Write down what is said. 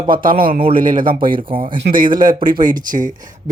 பார்த்தாலும் நூல் இழையில தான் போயிருக்கோம். இந்த இதில் இப்படி போயிடுச்சு.